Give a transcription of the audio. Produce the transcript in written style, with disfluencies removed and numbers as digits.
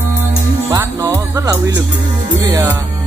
Bát nó rất là uy lực quý vị.